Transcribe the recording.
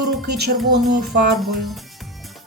Руки червоною фарбою.